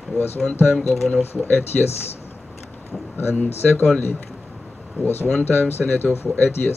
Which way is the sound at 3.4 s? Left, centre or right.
Left.